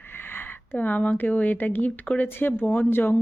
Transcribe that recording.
তো আমাকেও এটা গিফট করেছে। বন।